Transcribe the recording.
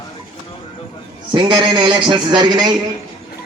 Singareni elections జరిగినాయి.